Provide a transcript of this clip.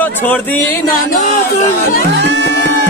छोड्दिन।